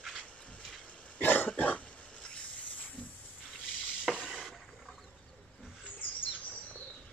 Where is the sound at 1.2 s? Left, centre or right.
Left.